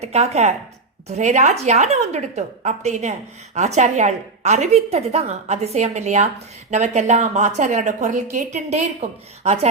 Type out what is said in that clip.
துரைராஜ் யானை வந்துடுத்து அப்படின்னு ஆச்சாரியால் அறிவித்ததுதான் அதிசயம் இல்லையா? நமக்கெல்லாம் ஆச்சாரியாரோட குரல் கேட்டுட்டே இருக்கும்.